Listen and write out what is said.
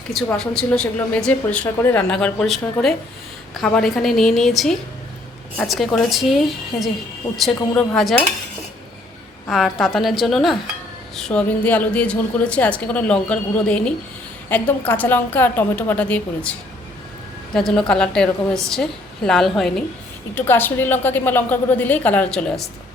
কিছু বাসন ছিল সেগুলো মেজে পরিষ্কার করে রান্নাঘর পরিষ্কার করে খাবার এখানে নিয়ে নিয়েছি। আজকে করেছি এই যে উচ্ছে কুমড়ো ভাজা, আর তাতানের জন্য না সোয়াবিন দিয়ে আলু দিয়ে ঝোল করেছি। আজকে কোনো লঙ্কার গুঁড়ো দেইনি, একদম কাঁচা লঙ্কা আর টমেটো বাটা দিয়ে করেছি, যার জন্য কালারটা এরকম এসছে, লাল হয়নি। একটু কাশ্মীরি লঙ্কা কিংবা লঙ্কার গুঁড়ো দিলেই কালার চলে আসতো।